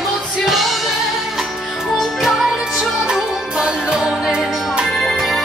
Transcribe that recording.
Emozione, un calcio ad un pallone.